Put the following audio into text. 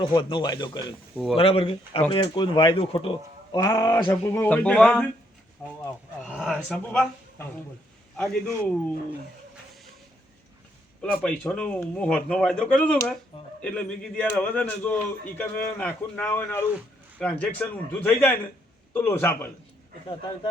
હોદનો વાયદો કર્યો. ઉવ્વ. બરાબર કે આપણે યાર કોઈ વાયદો ખોટો. હા, શંભુભા હોય શંભુભા? બેઠા છે. હા, શંભુભા, આ કીધું પેલા પૈસાનો હું હોદનો વાયદો કર્યો હતો કે, એટલે મેં કીધું યાર હવે છે ને જો ઈ કને નાખું ના હોય ને આલું ટ્રાન્ઝેક્શન ઊંધું થઈ જાય ને તો લોસા પડે. એટલે અત્યારે.